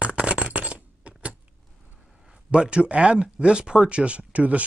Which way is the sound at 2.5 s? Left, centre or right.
Right.